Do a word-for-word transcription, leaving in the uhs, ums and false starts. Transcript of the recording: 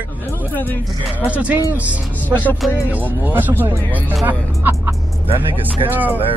Little brother. Special teams, special players, one more. Special players. One more. That nigga sketch is hilarious.